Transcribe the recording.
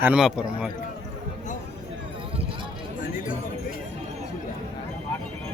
Hanumapuram, okay.